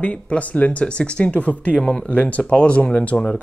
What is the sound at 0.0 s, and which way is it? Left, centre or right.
Speech, left.